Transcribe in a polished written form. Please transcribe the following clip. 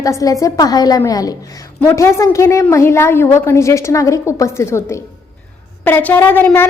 असल्याचे पाहायला मिळाले. मोठ्या संख्येने महिला, युवक आणि ज्येष्ठ नागरिक उपस्थित होते. प्रचारादरम्यान.